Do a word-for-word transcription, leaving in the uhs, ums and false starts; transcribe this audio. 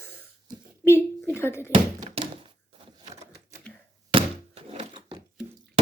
Bir, bir daha deneyelim.